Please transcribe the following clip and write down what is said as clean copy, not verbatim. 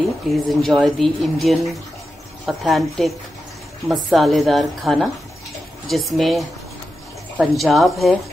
Please enjoy the Indian authentic मसालेदार खाना, जिसमें पंजाब है।